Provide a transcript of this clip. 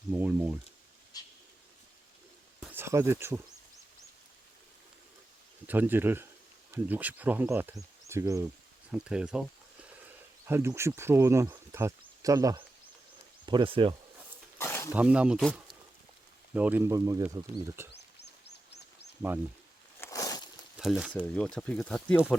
몽울몽울. 사과대추 전지를 한 60% 한 것 같아요. 지금 상태에서 한 60%는 다 잘라 버렸어요. 밤나무도 어린 벌목에서도 이렇게 많이 달렸어요. 이거 어차피 이거 다 띄어 버려.